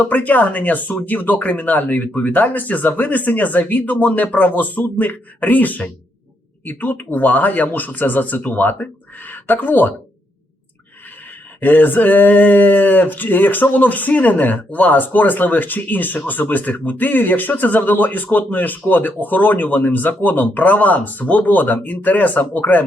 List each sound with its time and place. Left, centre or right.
0.0 s speech: left
11.6 s speech: left